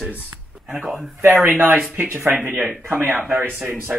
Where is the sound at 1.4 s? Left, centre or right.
Right.